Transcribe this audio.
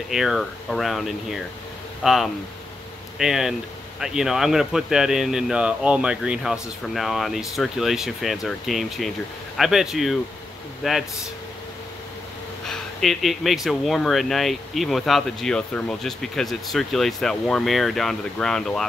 Air around in here. And you know, I'm gonna put that in all my greenhouses from now on. These circulation fans are a game changer. I bet you it makes it warmer at night, even without the geothermal, just because it circulates that warm air down to the ground a lot.